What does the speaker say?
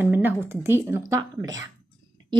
منه وتدي نقطة مليحة.